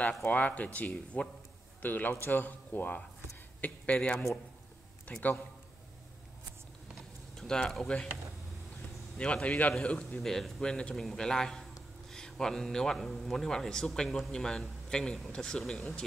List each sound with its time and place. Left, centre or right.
0.2 s a man's voice: left
5.1 s a man's voice: left
7.0 s a sound: centre
9.2 s a man's voice: left
10.2 s a man's voice: centre